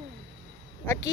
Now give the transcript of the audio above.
Aquí.